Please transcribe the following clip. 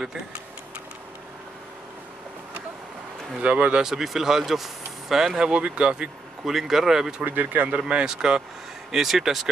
लेते हैं। ज़बरदस्त। अभी फ़िलहाल जो फ़ैन है वो भी काफ़ी कूलिंग कर रहा है। अभी थोड़ी देर के अंदर मैं इसका एसी टेस्ट।